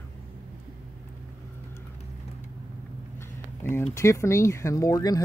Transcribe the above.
And Tiffany and Morgan